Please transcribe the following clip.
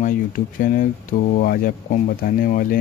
My YouTube channel. तो आज आपको हम बताने वाले